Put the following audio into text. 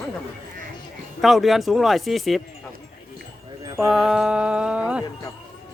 9 เดือนสูง140ปา เดือนครับ